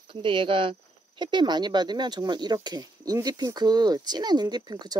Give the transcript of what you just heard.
근데 얘가 햇빛 많이 받으면 정말 이렇게 인디핑크, 진한 인디핑크처럼.